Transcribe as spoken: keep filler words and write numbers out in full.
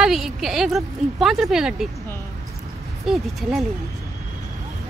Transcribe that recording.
अभी एक, एक रुप, पाँच रुपये गड्डी। हाँ। ये दी चले ले।